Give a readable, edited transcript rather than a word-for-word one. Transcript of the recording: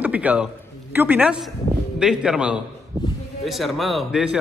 Picado. ¿Qué opinás de este armado? ¿De ese armado? De ese.